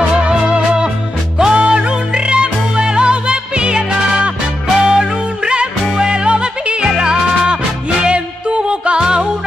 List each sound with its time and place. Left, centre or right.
0.1 s music: right